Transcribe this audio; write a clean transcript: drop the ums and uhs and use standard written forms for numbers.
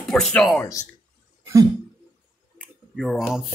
Superstars! You're on.